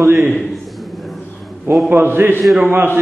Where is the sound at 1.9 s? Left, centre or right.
Right.